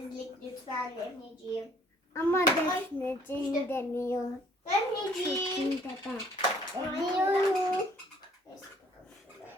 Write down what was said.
Lütfen Defneciğim. Ama Defneciğim demiyor. Defneciğim. Çünkü de ben diyorum. Neyse bakalım şöyle.